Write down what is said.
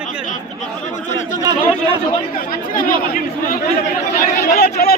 চলো।